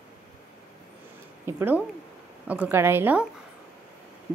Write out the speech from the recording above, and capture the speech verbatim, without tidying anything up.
ఇప్పుడు ఒక కడాయిలో.